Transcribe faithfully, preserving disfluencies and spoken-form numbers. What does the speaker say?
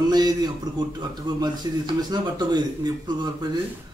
అయ్యేది అప్పుడు కొట్టు అట్టు మనిషి తీసినా బట్ట పోయేది. ఎప్పుడు.